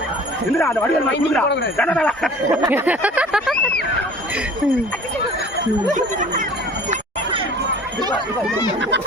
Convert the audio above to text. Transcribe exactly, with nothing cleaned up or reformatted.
என்னடா அந்த வடிவேலு மாதிரி குடுக்குறா. டா, டா, டா.